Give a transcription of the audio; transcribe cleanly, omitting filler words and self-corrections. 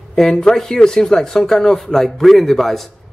And right here it seems like some kind of like breathing device.